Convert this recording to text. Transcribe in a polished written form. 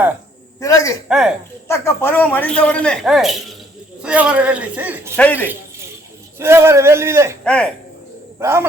பிறகு தக்க பருவம் அடைந்தவுடனே சுயவர வேள்வி செய்து சுயவர வேள்வியிலே பிராமண.